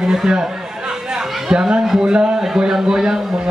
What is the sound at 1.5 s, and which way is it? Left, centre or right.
A man's voice, centre.